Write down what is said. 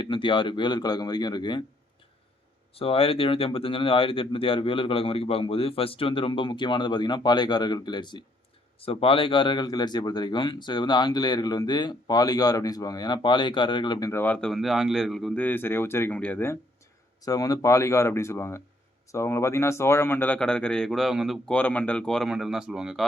1806 வேலூர் கலகம் வரைக்கும் இருக்குது. ஸோ 1755லேருந்து 1806 வேலூர் கலகம் வரைக்கும் பார்க்கும்போது ஃபஸ்ட்டு வந்து ரொம்ப முக்கியமானது பார்த்திங்கன்னா பாளையக்காரர்கள் கிளர்ச்சி. ஸோ பாளையக்காரர்கள் கிளர்ச்சியை பொறுத்த வரைக்கும், ஸோ இது வந்து ஆங்கிலேயர்கள் வந்து பாலிகார் அப்படின்னு சொல்லுவாங்க. ஏன்னா பாளையக்காரர்கள் அப்படின்ற வார்த்தை வந்து ஆங்கிலேயர்களுக்கு வந்து சரியாக உச்சரிக்க முடியாது. ஸோ அவங்க வந்து பாலிகார் அப்படின்னு சொல்லுவாங்க. ஸோ அவங்கள பார்த்தீங்கன்னா சோழமண்டல கடற்கரையை கூட அவங்க வந்து கோரமண்டல் கோரமண்டல் தான் சொல்லுவாங்க.